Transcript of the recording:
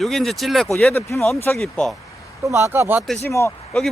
요게 이제 찔레꽃. 얘도 피면 엄청 이뻐. 또 뭐 아까 봤듯이 뭐 여기.